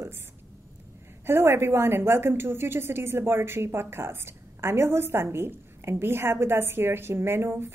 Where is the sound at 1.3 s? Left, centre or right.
Right.